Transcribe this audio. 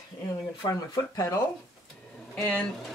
And I'm going to find my foot pedal. And